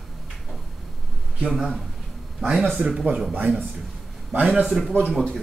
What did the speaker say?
기억나? 마이너스를 뽑아줘. 마이너스를 뽑아주면 어떻게 돼?